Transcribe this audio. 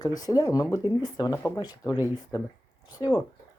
Кажу, сідай, ми будемо їсти, вона побачить, теж їстиме. Все.